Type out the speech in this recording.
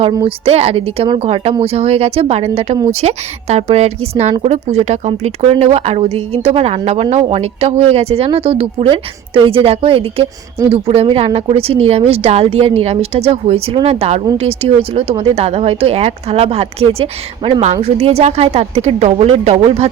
ঘর মুছতে। আর এদিকে আমার ঘরটা মোছা হয়ে গেছে, বারান্দাটা মুছে তারপরে আর কি স্নান করে পুজোটা কমপ্লিট করে নেবো। আর ওদিকে কিন্তু আমার রান্নাবান্নাও অনেকটা হয়ে গেছে জানো তো দুপুরের। তো এই যে দেখো এদিকে দুপুরে আমি রান্না করেছি নিরামিষ ডাল দিয়ে, আর নিরামিষটা যা হয়েছিল না দারুণ টেস্টি হয়েছিল। তোমাদের দাদাভাই তো এক থালা ভাত খেয়েছে, মানে মাংস দিয়ে যা খায় তার থেকে ডবলের ডবল ভাত।